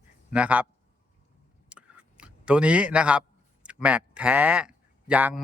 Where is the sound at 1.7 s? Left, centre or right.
Centre.